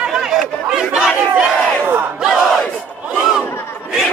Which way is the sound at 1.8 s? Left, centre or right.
Right.